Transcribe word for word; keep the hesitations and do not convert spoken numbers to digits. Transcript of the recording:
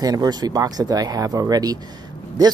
Anniversary box set that I have already. This